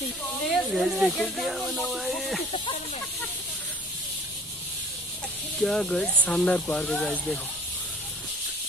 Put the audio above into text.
Guys देखो क्या बना हुआ है, क्या गाइस शानदार पार्क है गाइस देखो।